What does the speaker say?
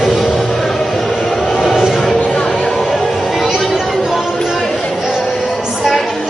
Küllerimden Doğanlar sergimde.